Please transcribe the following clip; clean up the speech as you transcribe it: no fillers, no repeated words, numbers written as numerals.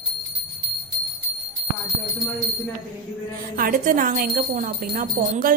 அடுத்து நாங்கள் எங்கே போனோம் அப்படின்னா பொங்கல்.